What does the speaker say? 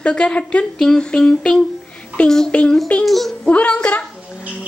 डोक्यावर हात ठेवून टिंग टिंग टिंग टिंग टिंग टिंग. उभं राहून करा.